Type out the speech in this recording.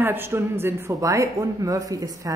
Eineinhalb Stunden sind vorbei und Murphy ist fertig.